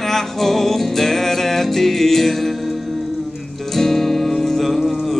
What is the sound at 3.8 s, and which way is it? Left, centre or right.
Music, centre.